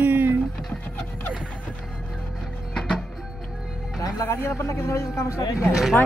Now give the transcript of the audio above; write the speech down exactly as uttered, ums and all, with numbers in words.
Time लगा दिया अपन ने, कितने बजे से काम स्टार्ट किया है?